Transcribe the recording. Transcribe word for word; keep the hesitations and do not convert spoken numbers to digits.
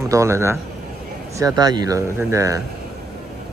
么多人啊！下大雨了，真的。